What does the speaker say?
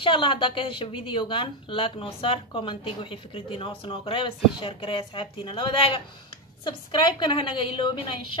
Insha Allah haddaa ka hesho videogan, like noo saar, commentiga wixii fikradiina hoos nooga reeba, sii share garee, asxaabtiina la wadaaga, subscribe-kana hanaga iloobina insha.